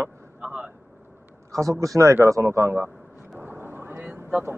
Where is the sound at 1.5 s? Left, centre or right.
Right.